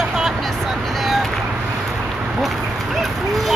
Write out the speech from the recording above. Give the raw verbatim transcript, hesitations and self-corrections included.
Hotness under there.